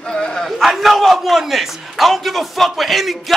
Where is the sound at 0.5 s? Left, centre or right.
Centre.